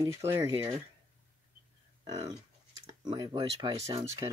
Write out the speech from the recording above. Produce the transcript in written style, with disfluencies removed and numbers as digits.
Flare here. My voice probably sounds kind